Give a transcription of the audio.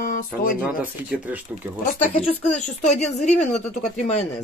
Та не надо, 111. Скільки три штуки, господи. Просто я Хочу сказать, что 111 гривен это только три майонеза.